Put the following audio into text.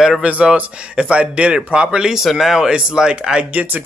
Better results if I did it properly. So now it's like I get to